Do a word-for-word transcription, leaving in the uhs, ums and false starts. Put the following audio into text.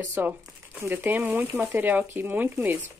Olha só, ainda tem muito material aqui, muito mesmo.